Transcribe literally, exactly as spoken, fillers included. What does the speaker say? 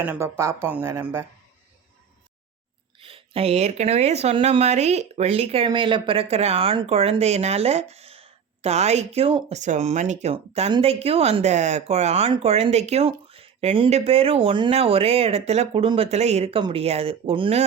நம்ம பார்ப்போங்க. நம்ம நான் ஏற்கனவே சொன்ன மாதிரி வெள்ளிக்கிழமையில் பிறக்கிற ஆண் குழந்தையினால தாய்க்கும் மன்னிக்கும் தந்தைக்கும் அந்த ஆண் குழந்தைக்கும் ரெண்டு பேரும் ஒன்றா ஒரே இடத்துல குடும்பத்தில் இருக்க முடியாது. ஒன்று.